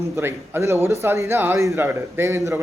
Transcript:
துறை. அதில் ஒரு சாதி தான் ஆதி திராவிடர், தேவேந்திர.